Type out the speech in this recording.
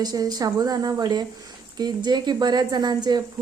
असे साबुदाणा वडे की जे की बऱ्याच जणांचे.